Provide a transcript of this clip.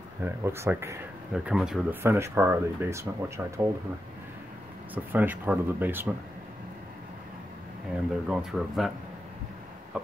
And it looks like they're coming through the finished part of the basement, which I told her it's the finished part of the basement. And they're going through a vent up.